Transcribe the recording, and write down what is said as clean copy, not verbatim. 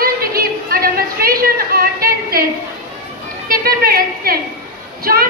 Going to give a demonstration on tenses. Simple present tense. John.